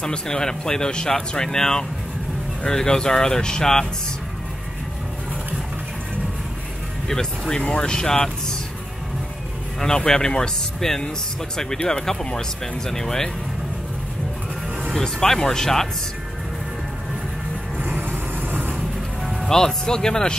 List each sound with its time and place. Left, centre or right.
0.0 s speech: centre
7.1 s speech: centre
9.8 s speech: centre
12.8 s speech: centre
15.0 s speech: centre
18.0 s vehicle: right
19.4 s speech: centre